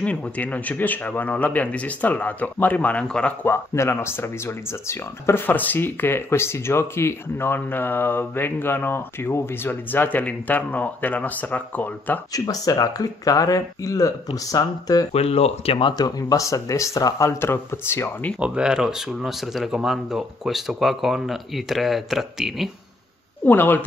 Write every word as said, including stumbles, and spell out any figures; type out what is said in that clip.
Minuti non ci piacevano, l'abbiamo disinstallato, ma rimane ancora qua nella nostra visualizzazione. Per far sì che questi giochi non vengano più visualizzati all'interno della nostra raccolta, ci basterà cliccare il pulsante, quello chiamato in basso a destra altre opzioni, ovvero sul nostro telecomando questo qua con i tre trattini. Una volta